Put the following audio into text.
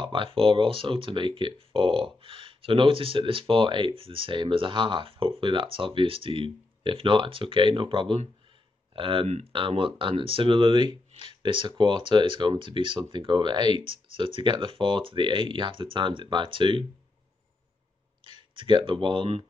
By 4 also to make it 4. So notice that this 4/8 is the same as a half. Hopefully that's obvious to you. If not, it's okay, no problem. And similarly, this a quarter is going to be something over 8. So to get the 4 to the 8, you have to times it by 2. To get the 1